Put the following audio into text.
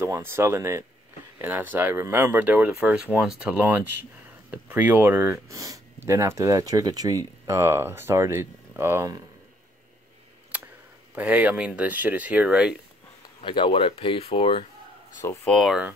The one selling it. And as I remember, they were the first ones to launch the pre-order. Then after that, Trick or Treat started. But hey, I mean, this shit is here, right? I got what I paid for so far.